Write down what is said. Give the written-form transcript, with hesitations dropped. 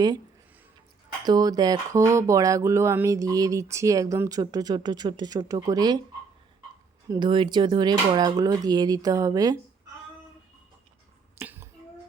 তো দেখো বড়াগুলো আমি দিয়ে দিচ্ছি একদম ছোট্ট ছোট্ট ছোট্ট ছোট্ট করে। ধৈর্য ধরে বড়াগুলো দিয়ে দিতে হবে।